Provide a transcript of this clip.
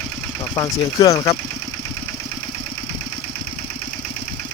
ฟังเสียงเครื่องนะครับ